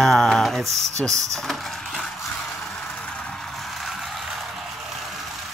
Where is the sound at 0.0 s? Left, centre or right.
Centre.